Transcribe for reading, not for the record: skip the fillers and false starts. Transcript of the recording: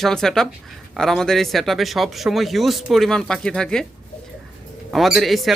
বিশাল set. আর আমাদের এই set আপে সবসময় হিউজ পরিমাণ পাখি থাকে। আমাদের এই সেট।